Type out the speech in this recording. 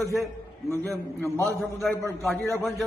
છે. જે માલ સમુદાય પણ કાળજી રાખવાની.